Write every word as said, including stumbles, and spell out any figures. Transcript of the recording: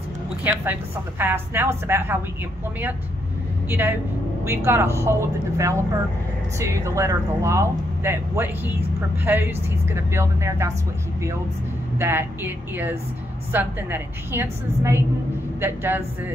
We can't focus on the past. Now it's about how we implement. You know, we've got to hold the developer to the letter of the law, that what he proposed he's gonna build in there, that's what he builds, that it is something that enhances Maiden, that doesn't.